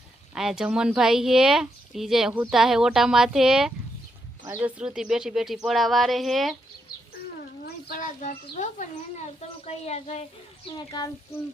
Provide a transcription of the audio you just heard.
અહીંયા જમનભાઈ હે, ઈ જે હુતા હે ઓટા માથે. આ જો શ્રુતિ બેઠી બેઠી પડા વારે હે. હું પડા ગાતો હતો, પણ હેને તમે કઈ આગળ કામ.